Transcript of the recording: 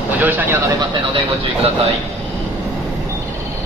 ご乗車にはなれませんのでご注意ください。